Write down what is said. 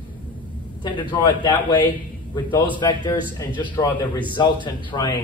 Tend to draw it that way with those vectors and just draw the resultant triangle.